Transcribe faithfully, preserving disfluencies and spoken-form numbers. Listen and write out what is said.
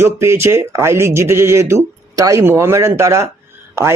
পেয়েছে, I league জিতেছে যেহেতু, তাই মোহামেডান তারা। আই.